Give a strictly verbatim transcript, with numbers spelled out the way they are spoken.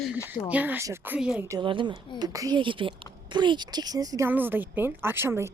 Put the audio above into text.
Ya arkadaşlar, kuyuya gidiyorlar, değil mi? Bu kuyuya gitmeyin. Buraya gideceksiniz. Yalnız da gitmeyin. Akşam da gitmeyin.